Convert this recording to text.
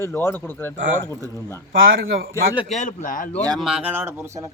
Loan கொடுக்குறேன்ட்டு loan கொடுத்துட்டு இருந்தான். பாருங்க. இல்ல கேளுப்புல லோன். என் மகளோட புருஷனுக்கு.